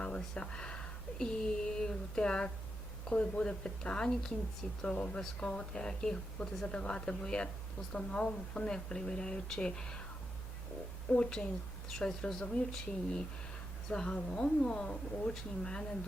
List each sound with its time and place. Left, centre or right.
0.0 s speech: centre
6.7 s speech: left
11.2 s speech: centre